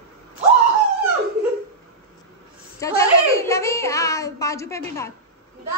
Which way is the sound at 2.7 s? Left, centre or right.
Centre.